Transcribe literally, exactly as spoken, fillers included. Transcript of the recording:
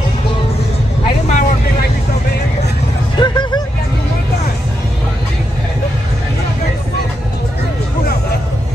I didn't mind want to be like you so bad. One time.